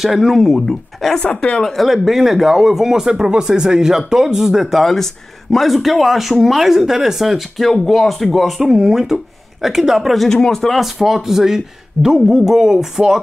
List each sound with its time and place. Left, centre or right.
0.0 s speech: centre
1.2 s a woman's voice: left
1.6 s speech: centre
10.2 s speech: centre
11.0 s a man's voice: centre